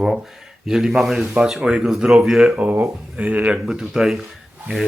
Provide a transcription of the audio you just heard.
Jeżeli mamy dbać o jego zdrowie, o jakby tutaj